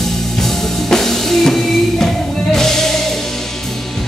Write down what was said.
But you got me anyway.